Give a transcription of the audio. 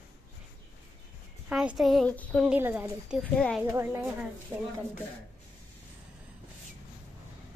आज तो यहीं की कुंडी लगा देती हूँ, फिर आएगा, वरना यहाँ से निकल के।